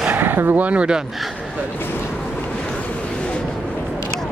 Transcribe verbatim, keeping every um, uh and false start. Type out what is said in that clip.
Everyone, we're done.